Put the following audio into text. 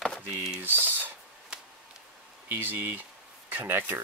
These easy connectors.